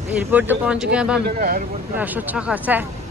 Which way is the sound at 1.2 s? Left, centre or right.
Right.